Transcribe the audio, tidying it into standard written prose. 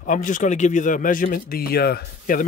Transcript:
I'm just going to give you the measurement, the